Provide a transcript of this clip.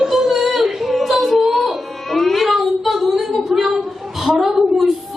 또는 혼자서 언니랑 오빠 노는 거 그냥 바라보고 있어.